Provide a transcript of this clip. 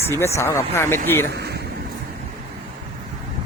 4 เมตร 3กับ5 เมตร 20นะ